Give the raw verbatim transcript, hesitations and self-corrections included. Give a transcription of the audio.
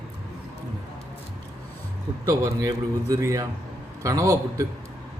புட்டை பாருங்க எப்படி உதிரியா கனவா புட்டு.